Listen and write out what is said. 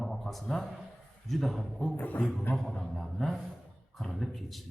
Orqasidan juda ham ko'p begunoh odamlarni qirilib ketishligi.